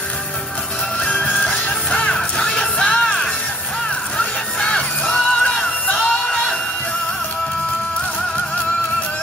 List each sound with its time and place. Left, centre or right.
0.9 s music: left
2.1 s music: centre
4.2 s music: centre